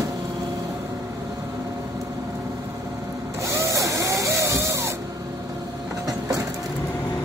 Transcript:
(no speech)